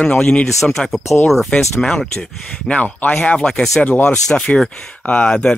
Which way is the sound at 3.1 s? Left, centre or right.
Left.